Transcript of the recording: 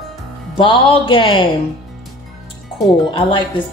Ball game. Cool. I like this.